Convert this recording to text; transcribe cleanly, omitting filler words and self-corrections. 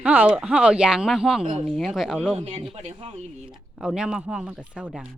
เฮาเอายางมาห้องหม้องนี้ค่อยเอาลง แม่นอยู่บ่ได้ห้องอีหลีล่ะ เอาแนวมาห้องมันก็เศร้าดัง